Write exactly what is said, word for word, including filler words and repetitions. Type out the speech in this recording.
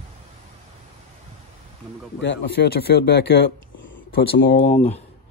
Got my filter filled back up, put some oil on the